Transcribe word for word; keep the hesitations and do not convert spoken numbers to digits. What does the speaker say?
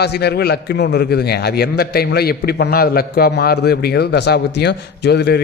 ராசினர்கள் லக்குன்னு ஒன்று இருக்குதுங்க. அது எந்த டைமில் எப்படி பண்ணால் அது லக்காக மாறுது அப்படிங்கிறது தசாபத்தியும் ஜோதிட.